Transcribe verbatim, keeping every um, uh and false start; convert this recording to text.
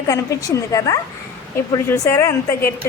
కనిపించింది కదా. ఇప్పుడు చూసారా ఎంత గట్టి.